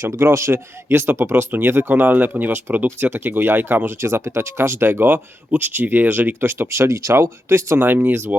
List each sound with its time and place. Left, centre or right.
0.0 s speech: right
4.0 s speech: right
7.9 s speech: right